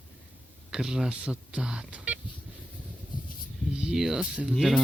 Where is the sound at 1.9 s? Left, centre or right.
Right.